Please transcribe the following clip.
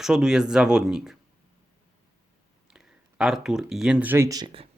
przodu jest zawodnik Artur Jędrzejczyk.